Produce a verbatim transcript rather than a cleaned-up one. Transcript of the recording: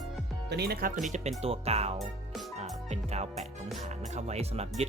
ตัวนี้นะครับตัวนี้จะเป็นตัวกาว เป็นกาวแปะตรงฐานนะครับ ไว้สำหรับยึด